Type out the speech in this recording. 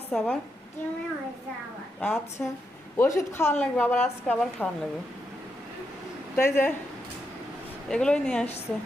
আবার? আচ্ছা, ওষুধ খাওয়ান লাগবে আবার, আজকে আবার খাওয়ান লাগবে। তাই যে এগুলোই নিয়ে আসছে।